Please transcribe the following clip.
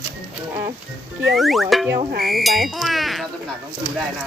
อ่ะเกี่ยวหัวเกี่ยวหางไป รับน้ำหนักน้องชูได้นะ